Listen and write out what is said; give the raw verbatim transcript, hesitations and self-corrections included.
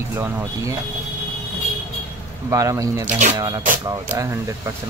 Lawn होती है, बारह महीने पहनने वाला कपड़ा होता है, हंड्रेड परसेंट।